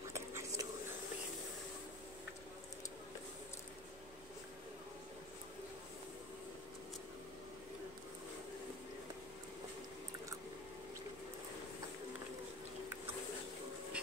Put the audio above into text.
Look at my store.